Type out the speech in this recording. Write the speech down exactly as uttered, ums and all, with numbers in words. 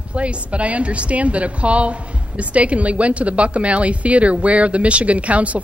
Place, but I understand that a call mistakenly went to the Buckham Alley Theater where the Michigan Council.